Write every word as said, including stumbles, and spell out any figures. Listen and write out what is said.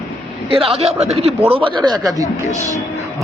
এর আগে আমরা দেখেছি বড়বাজারে একাধিক কেস।